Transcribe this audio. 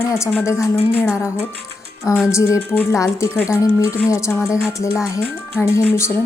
याच्यामध्ये घालून घेणार आहोत. जिरेपूड, लाल तिखट आणि मीठ मी याच्यामध्ये घातलेलं आहे आणि हे मिश्रण.